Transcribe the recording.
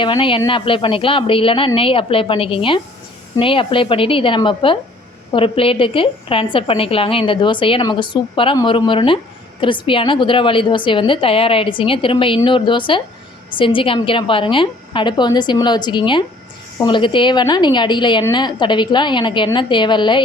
தேவைன்னா எண்ணெய் அப்ளை பண்ணிக்கலாம், அப்படி இல்லைன்னா நெய் அப்ளை பண்ணிக்கிங்க. நெய் அப்ளை பண்ணிவிட்டு இதை நம்ம இப்போ ஒரு பிளேட்டுக்கு ட்ரான்ஸ்ஃபர் பண்ணிக்கலாங்க. இந்த தோசையை நமக்கு சூப்பராக மொறு மொறுன்னு கிறிஸ்பியான குதிரைவாலி தோசை வந்து தயாராகிடுச்சிங்க. திரும்ப இன்னொரு தோசை செஞ்சு காமிக்கிறேன் பாருங்கள். அடுப்பை வந்து சிம்மில் வச்சுக்கிங்க. உங்களுக்கு தேவைன்னா நீங்கள் அடியில் எண்ணெய் தடவிக்கலாம். எனக்கு எண்ணெய் தேவையில்லை.